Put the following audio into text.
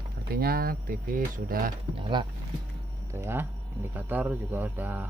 Artinya TV sudah nyala. Tuh ya, indikator juga sudah.